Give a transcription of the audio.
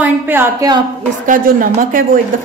Point पे आके आप इसका जो नमक है वो एक दफ़ा।